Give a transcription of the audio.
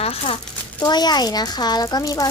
ค่ะ ตัวใหญ่นะคะ แล้วก็มี